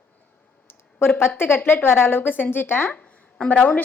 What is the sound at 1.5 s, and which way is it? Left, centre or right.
A woman's voice, left.